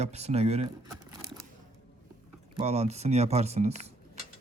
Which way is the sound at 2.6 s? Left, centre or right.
Centre.